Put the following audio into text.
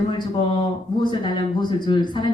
주고 무엇을 달라면 무엇을 줄 사람이.